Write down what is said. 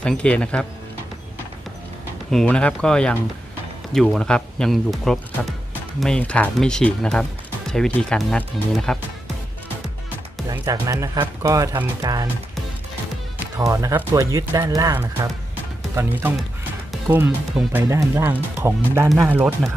สังเกตนะครับ หูนะครับก็ยัง อยู่นะครับ ยังอยู่ครบนะครับ ไม่ขาดไม่ฉีกนะครับ ใช้วิธีการงัดอย่างนี้นะครับ หลังจากนั้นนะครับก็ทำการ ถอดนะครับตัวยึดด้านล่างนะครับ ตอนนี้ต้อง ก้มลงไปด้านล่างของด้านหน้ารถนะครับ